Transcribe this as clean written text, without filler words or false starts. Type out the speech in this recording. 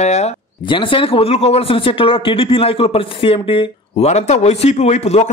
జనసేనకు వదులుకోవాల్సిన సీట్లలో టీడీపీ నాయకుల పరిస్థితి ఏమిటి? వారంతా వైసీపీ వైపు.